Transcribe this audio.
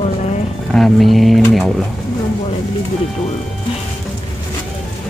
Boleh. Amin ya Allah. Belum boleh beli-beli dulu.